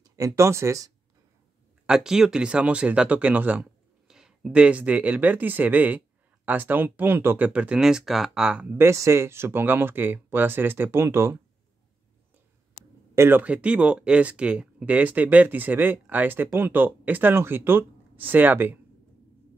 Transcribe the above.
Entonces, aquí utilizamos el dato que nos dan. Desde el vértice B hasta un punto que pertenezca a BC, supongamos que pueda ser este punto, el objetivo es que de este vértice B a este punto, esta longitud sea B.